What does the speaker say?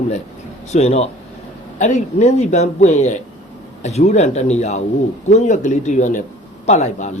မလဲဆိုရင်တော့ အဲ့ဒီနှင်းဆီပန်းပွင့်ရဲ့အယိုးတံတနေရာကို ကွမ်းရွက်ကလေးတစ်ရွက်နဲ့ပတ်လိုက်ပါ။